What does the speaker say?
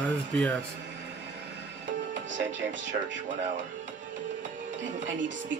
This is BS. St. James Church, 1 hour. I need to speak.